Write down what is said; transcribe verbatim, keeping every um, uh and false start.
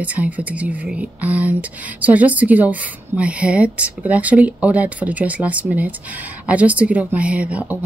Time for delivery, and so I just took it off my head because I actually ordered for the dress last minute. I just took it off my head that oh.